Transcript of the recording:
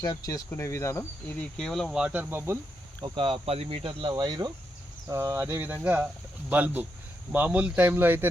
Trap చేసుకునే విధానం ఇది. కేవలం వాటర్ బబుల్, ఒక 10 మీటర్ల వైరు, అదేవిధంగా బల్బు. మామూలు టైంలో అయితే.